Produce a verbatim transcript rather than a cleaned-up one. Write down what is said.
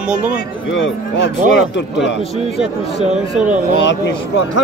Bo'ldimi? Yo'q, so'rab turibdilar. Altmish uch, altmish yarim so'rab. Oltmish.